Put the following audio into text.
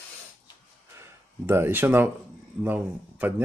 Да, еще на поднять.